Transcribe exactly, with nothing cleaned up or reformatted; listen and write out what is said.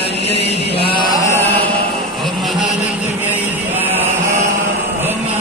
स्वाहा। ओम महालक्ष्म्यै स्वाहा। ओम।